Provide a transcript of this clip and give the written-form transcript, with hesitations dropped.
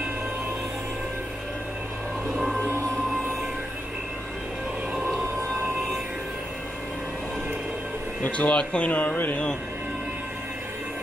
Looks a lot cleaner already, huh?